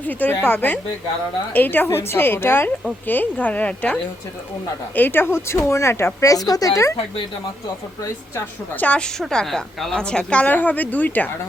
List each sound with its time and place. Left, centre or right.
0.1 s a woman's voice: left
4.9 s a woman's voice: left
8.8 s a woman's voice: centre
9.1 s a woman's voice: centre